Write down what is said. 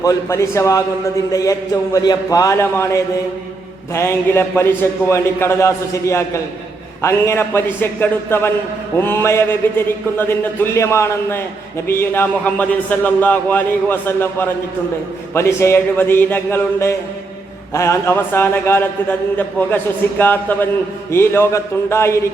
അപ്പോൾ പലിശ വാങ്ങുന്നതിന്റെ ഏറ്റവും വലിയ പാലമാണേത്? ബാങ്കിലെ പലിശയ്ക്ക് വേണ്ടി കടലാസ് ശരിയാക്കൽ. അങ്ങനെ പലിശക്കെടുത്തവൻ ഉമ്മയെ വ്യഭിചരിക്കുന്നതിന് തുല്യമാണെന്ന് നബിയുന മുഹമ്മദിൻ സല്ലല്ലാഹു അലൈഹി വസല്ലം പറഞ്ഞിട്ടുണ്ട്. പലിശ 70 ഇനങ്ങളുണ്ട്. അവസാന കാലത്ത് അതിന്റെ പുക ശ്വസിക്കാത്തവൻ ഈ ലോകത്തുണ്ടായിരിക്കും.